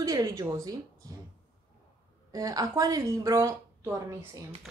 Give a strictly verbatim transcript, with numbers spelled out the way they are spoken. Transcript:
Studi religiosi, Mm. eh, a quale libro torni sempre?